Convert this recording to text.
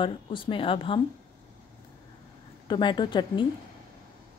और उसमें अब हम टोमेटो चटनी।